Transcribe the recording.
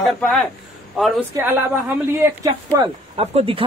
कर पाए। और उसके अलावा हम लिए एक चप्पल, आपको दिखा।